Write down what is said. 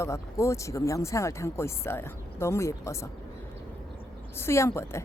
갖고 지금 영상을 담고 있어요. 너무 예뻐서. 수양버들.